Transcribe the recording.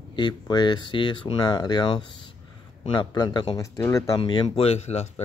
Y pues sí, es una, digamos, una planta comestible. También pues las